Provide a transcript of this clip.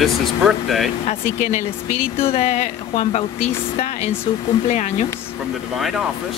Birthday, Así que en el espíritu de Juan Bautista en su cumpleaños, from the Divine Office,